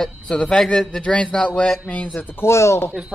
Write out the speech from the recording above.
So the fact that the drain's not wet means that the coil is